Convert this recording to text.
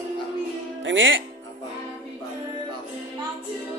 ทางนี้